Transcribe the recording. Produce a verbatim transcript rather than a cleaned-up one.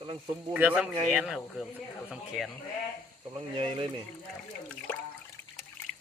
กำลังสมบูรณ์ เกือบ กำลังใหญ่ สำแขนครับเกือบเกือบสำแขน กำลังใหญ่เลยนี่